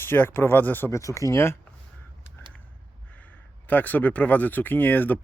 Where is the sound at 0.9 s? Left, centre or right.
Left.